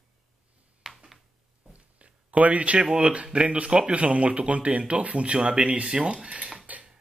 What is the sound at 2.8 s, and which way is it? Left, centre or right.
Speech, right.